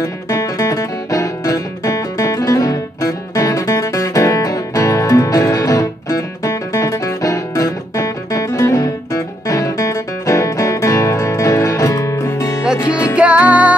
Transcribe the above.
泣きか。